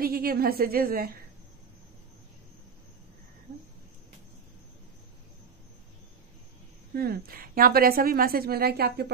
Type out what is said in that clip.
तरीके के मैसेजेस हैं। यहाँ पर ऐसा भी मैसेज मिल रहा है कि आपके